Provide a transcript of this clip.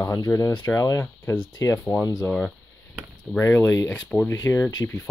100 in Australia, because TF1s are rarely exported here. GP5